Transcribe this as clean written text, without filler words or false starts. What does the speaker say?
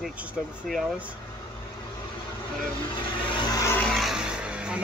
Just over 3 hours.